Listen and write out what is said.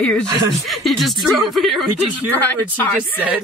He just drove here with his Did you hear what she just said?